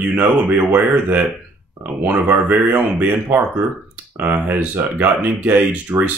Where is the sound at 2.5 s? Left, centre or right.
Right.